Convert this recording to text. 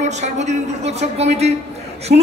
সার্বজনীন দুর্গোৎসব কমিটি।